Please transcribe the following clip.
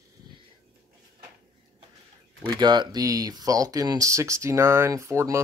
We got the Falcon 69 Ford